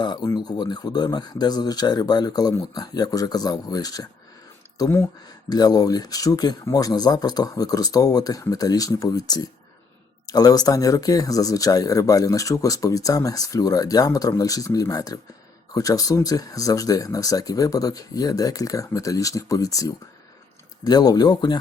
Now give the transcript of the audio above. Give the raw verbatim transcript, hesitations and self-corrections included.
У мілководних водоймах, де зазвичай рибалю каламутна, як уже казав вище. Тому для ловлі щуки можна запросто використовувати металічні повідці. Але останні роки зазвичай рибалю на щуку з повідцями з флюра діаметром нуль цілих шість десятих міліметра, хоча в сумці завжди на всякий випадок є декілька металічних повідців. Для ловлі окуня.